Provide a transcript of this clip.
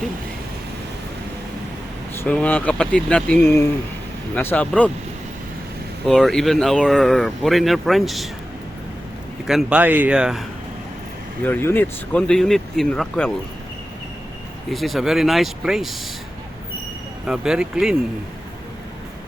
So mga kapatid nating nasa abroad or even our foreigner friends, you can buy your units, condo unit in Rockwell. This is a very nice place. Very clean.